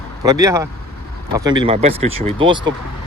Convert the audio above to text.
Пробега. Автомобіль має безключовий доступ.